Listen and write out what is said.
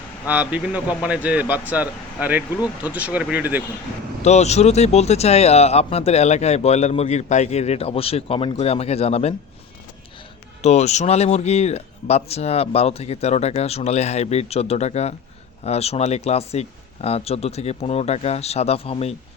বিভিন্ন কোম্পানির যে বাচ্চার রেটগুলো ধৈর্য সহকারে ভিডিওটি দেখুন। তো শুরুতেই বলতে চাই, আপনাদের এলাকায় ব্রয়লার মুরগির পাইকারি রেট অবশ্যই কমেন্ট করে আমাকে জানাবেন। তো সোনালী মুরগির বাচ্চা 12 থেকে 13 টাকা, সোনালী হাইব্রিড 14 টাকা, সোনালী ক্লাসিক 14 থেকে 15 টাকা, সাদা ফার্মি।